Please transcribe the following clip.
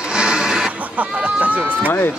大丈夫です。前。